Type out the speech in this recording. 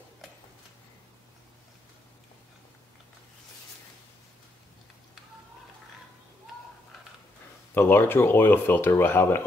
The larger oil filter will have an